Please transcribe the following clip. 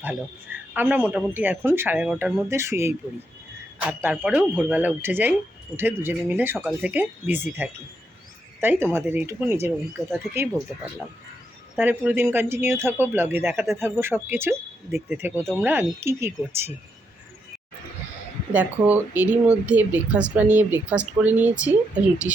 ভালো। আমরা মোটামুটি এখন 11:30টার মধ্যে শুয়েই পড়ি, আর তারপরেও ভোরবেলা উঠে যাই, উঠে দুজনে মিলে সকাল থেকে বিজি থাকি। তাই তোমাদের এইটুকু নিজের অভিজ্ঞতা থেকেই বলতে পারলাম। তাহলে পুরো দিন কন্টিনিউ থাকো, ব্লগে দেখাতে থাকবো সব কিছু, দেখতে থেকো তোমরা আমি কি কি করছি। দেখো, এরই মধ্যে ব্রেকফাস্ট বানিয়ে ব্রেকফাস্ট করে নিয়েছি, রুটি।